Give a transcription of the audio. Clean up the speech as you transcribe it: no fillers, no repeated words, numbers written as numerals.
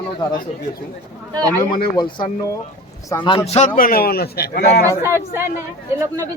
ધારાસભ્ય છું. તમે મને વલસાડનો સાંસદ બનાવવાનો છે. સાહેબ છે ને, એ લોકોને બી.